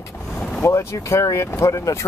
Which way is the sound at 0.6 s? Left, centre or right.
Left.